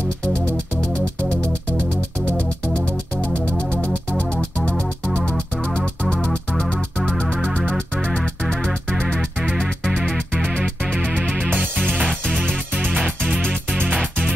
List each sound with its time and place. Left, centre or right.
1.8 s music: right
4.2 s music: left
7.4 s music: centre
11.5 s music: right